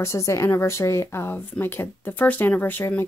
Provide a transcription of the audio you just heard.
This is the anniversary of my kid, the first anniversary of my